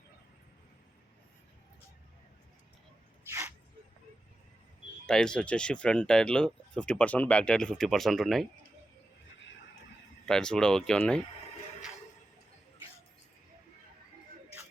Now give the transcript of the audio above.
Tyres వచ్చేసి front టైర్లు 50%, back టైర్లు 50% ఉన్నాయి. టైర్స్ కూడా ఓకే ఉన్నాయి.